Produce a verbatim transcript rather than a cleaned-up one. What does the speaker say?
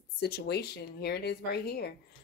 situation. Here it is right here.